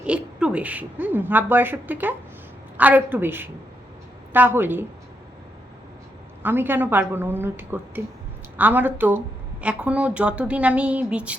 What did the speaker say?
একটু বেশি, হাফ বয়সের থেকে আরও একটু বেশি। তাহলে আমি কেন পারবো না উন্নতি করতে? আমারও তো এখনও যতদিন আমি।